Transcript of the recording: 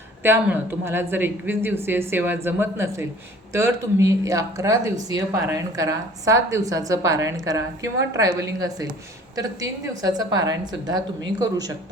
त्यामुळं तुम्हाला जर 21 दिवसीय सेवा जमत नसेल तर तुम्ही 11 दिवसीय पारायण करा, 7 दिवसाचं पारायण करा किंवा ट्रॅव्हलिंग असेल तर 3 दिवसाचं पारायणसुद्धा तुम्ही करू शकता.